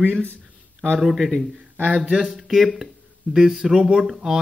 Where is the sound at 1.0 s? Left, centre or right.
Centre.